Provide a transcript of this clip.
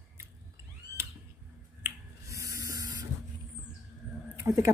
I think I